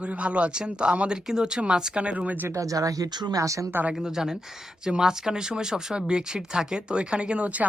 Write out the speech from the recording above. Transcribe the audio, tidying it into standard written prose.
করি ভালো আছেন। তো আমাদের কিন্তু হচ্ছে মাঝখানের রুমে, যেটা যারা হিট রুমে আসেন তারা কিন্তু জানেন যে মাঝখানের সময় সবসময় বেডশিট থাকে। তো এখানে কিন্তু হচ্ছে।